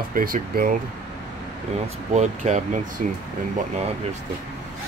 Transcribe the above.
Basic build, you know, some wood cabinets and whatnot. Here's the